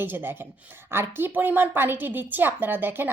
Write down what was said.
এই যে দেখেন, আর কি পরিমাণ পানিটি দিচ্ছি আপনারা দেখেন।